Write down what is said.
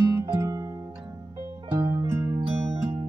(no speech)